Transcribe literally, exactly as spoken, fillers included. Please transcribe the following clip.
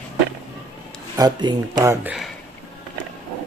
Ating pag.